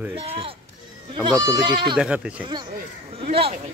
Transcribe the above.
হয়েছে। আমরা আপনাদেরকে একটু দেখাতে চাই।